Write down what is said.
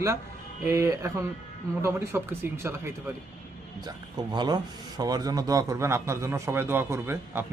এখন মোটামুটি সবকিছু ইনশাল্লাহ খাইতে পারি। যাক, খুব ভালো। সবার জন্য দোয়া করবেন, আপনার জন্য সবাই দোয়া করবে। আপনি।